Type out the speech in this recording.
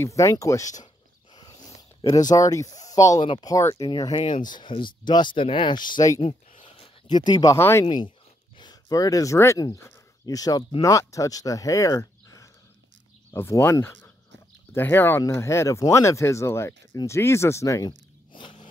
Vanquished. It has already fallen apart in your hands as dust and ash, Satan. Get thee behind me, for it is written, you shall not touch the hair of one, the hair on the head of one of his elect. In Jesus' name.